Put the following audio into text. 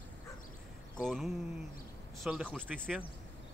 Con un sol de justicia.